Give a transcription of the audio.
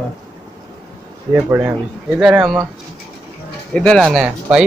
ये पड़े हैं अभी। इधर है अम्मा, इधर आना है भाई।